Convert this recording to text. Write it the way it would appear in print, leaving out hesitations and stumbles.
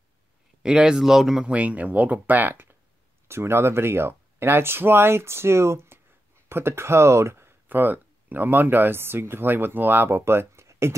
Hey guys, it's Logan McQueen, and welcome back to another video. And I tried to put the code for Among Us so you can play with Little Albert, but it